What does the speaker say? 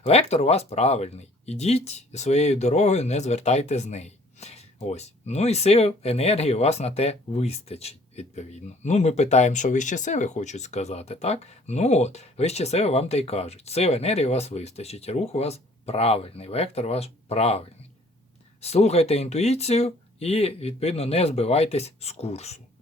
Вектор у вас правильний. Ідіть своєю дорогою, не звертайте з неї. Ось. Ну і сил, енергії у вас на те вистачить, відповідно. Ну, ми питаємо, що вищі сили хочуть сказати, так? Ну от, вищі сили вам те й кажуть. Сил, енергії у вас вистачить, рух у вас правильний, вектор ваш правильний. Слухайте інтуїцію і, відповідно, не збивайтесь з курсу.